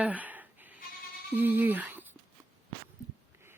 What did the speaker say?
Її.